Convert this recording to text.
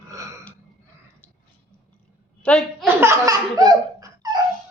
এই।